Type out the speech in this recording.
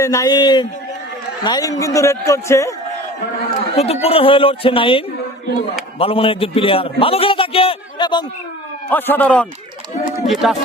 নাইম, নাইম কিন্তু রেড করছে, কুতুবপুরের হয়ে লড়ছে নাইম। ভালো মনের একজন প্লেয়ার, ভালো খেলে থাকে এবং অসাধারণ কি টাচ।